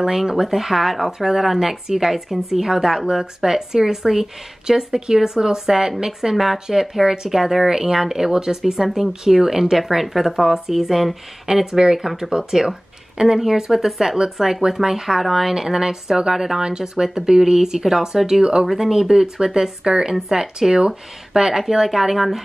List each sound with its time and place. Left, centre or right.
0.0 s speech: centre
8.7 s speech: centre
11.6 s speech: right
13.4 s speech: centre
15.5 s speech: centre
18.7 s speech: centre
19.3 s speech: right; by 22.2 s centre